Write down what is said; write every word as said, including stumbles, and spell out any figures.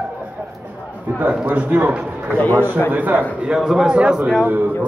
Итак, мы ждем эту машину. Итак, я называю сразу.